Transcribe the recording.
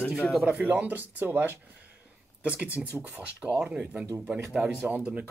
Die führt aber auch viel anderes und so, weißt. Das gibt es in Zug fast gar nicht. Wenn ich teilweise anderen